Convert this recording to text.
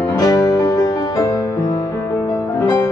(no speech)